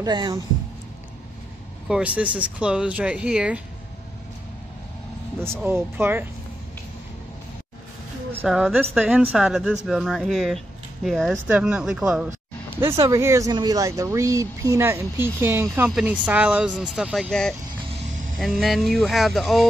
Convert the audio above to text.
Down. Of course, this is closed right here. This old part. So this is the inside of this building right here. Yeah, it's definitely closed. This over here is going to be like the Reed Peanut and Pecan Company silos and stuff like that. And then you have the old